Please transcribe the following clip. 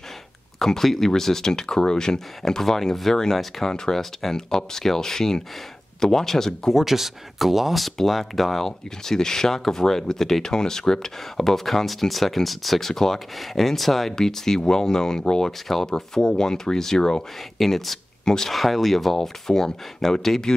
completely resistant to corrosion and providing a very nice contrast and upscale sheen. The watch has a gorgeous gloss black dial. You can see the shock of red with the Daytona script above constant seconds at 6 o'clock, and inside beats the well-known Rolex caliber 4130 in its most highly evolved form. Now, it debuted